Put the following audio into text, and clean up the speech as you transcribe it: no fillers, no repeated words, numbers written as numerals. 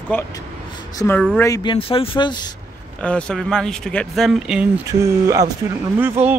Got some Arabian sofas, so we managed to get them into our student removal.